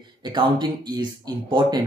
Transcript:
Accounting is important.